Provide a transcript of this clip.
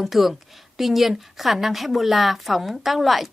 Thông thường. Tuy nhiên, khả năng Hezbollah phóng các loại.